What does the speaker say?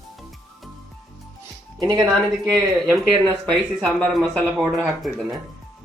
ಇನ್ನೀಗ ನಾನು ಇದಕ್ಕೆ MTR ನ ಸ್ಪೈಸಿ ಸಾಂಬಾರ್ ಮಸಾಲ ಪೌಡರ್ ಹಾಕ್ತಿದ್ದೇನೆ.